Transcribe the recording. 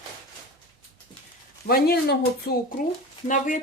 Ванільного цукру на.